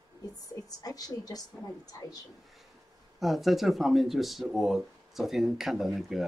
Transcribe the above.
It's actually just meditation. 啊，在这方面，就是我昨天看到那个。